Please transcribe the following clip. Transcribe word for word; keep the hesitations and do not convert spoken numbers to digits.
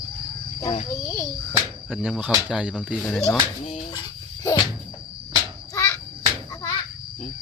เพิ่นยังบ่เข้าใจบางทีก็ได้เนาะ นี่ พระพระ